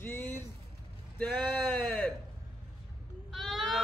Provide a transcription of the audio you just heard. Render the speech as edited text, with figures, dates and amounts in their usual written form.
Register.